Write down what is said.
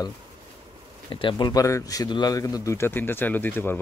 এই টেম্পল পাড়ের সিঁদুর লালের কিন্তু দুইটা তিনটা চাইলেও দিতে পারবো।